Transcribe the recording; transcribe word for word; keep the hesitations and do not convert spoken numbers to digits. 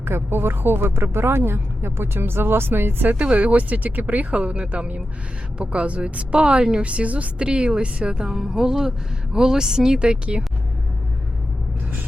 Таке поверхове прибирання. Я потім за власною ініціативою, гості тільки приїхали, вони там їм показують спальню, всі зустрілися, там голо... голосні такі.